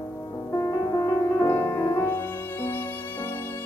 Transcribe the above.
(no speech)